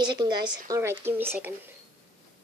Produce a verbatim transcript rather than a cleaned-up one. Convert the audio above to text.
A second, guys. Alright, give me a second.